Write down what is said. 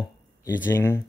已经。